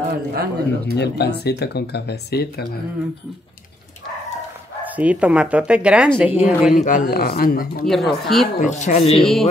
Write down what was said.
Y el pancito con cafecito. Sí, tomatotes grandes. Sí, bien galanes. Y rojitos. Sí.